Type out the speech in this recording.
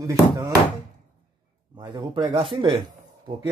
Distante, mas eu vou pregar assim mesmo, porque